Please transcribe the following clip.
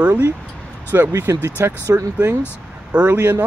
Early so that we can detect certain things early enough.